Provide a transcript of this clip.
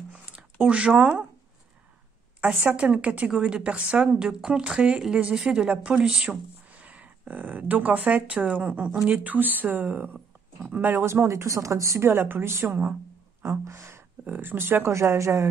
Aux gens, à certaines catégories de personnes, de contrer les effets de la pollution. Donc, en fait, on est tous, malheureusement, on est tous en train de subir la pollution. Hein. Je me souviens quand